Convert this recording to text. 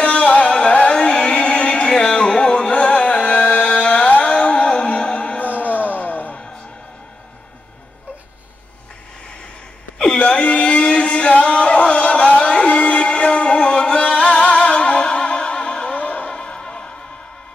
عليك هداهم. ليس عليك هداهم.